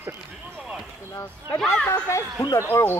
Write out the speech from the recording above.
Genau. Dann halt mal fest. 100 Euro.